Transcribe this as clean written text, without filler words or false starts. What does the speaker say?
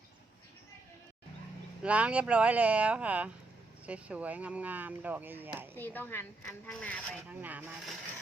ล้างเรียบร้อยแล้วค่ะ สวยๆ งามๆ ดอกใหญ่ๆ นี่ต้องหันทางหน้าไป ทางหน้ามาจ้ะ